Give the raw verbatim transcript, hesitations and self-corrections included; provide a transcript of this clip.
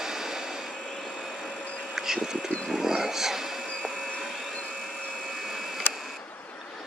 Що тут відбувається?